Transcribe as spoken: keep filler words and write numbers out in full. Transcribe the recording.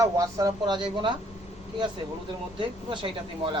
Wash ছাড়া পরা যাইব না, ঠিক আছে? হলুদের মধ্যে পুরো শাড়িটাতে ময়লা।